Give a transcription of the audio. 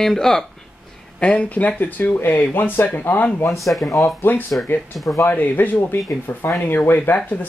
Up and connected to a 1 second on, 1 second off blink circuit to provide a visual beacon for finding your way back to the